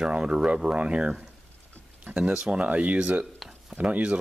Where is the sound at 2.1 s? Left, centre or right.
Right.